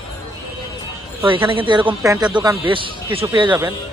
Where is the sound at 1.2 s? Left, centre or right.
Centre.